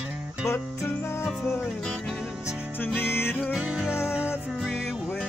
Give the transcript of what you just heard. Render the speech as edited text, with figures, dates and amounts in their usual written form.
But to love her is to need her every way.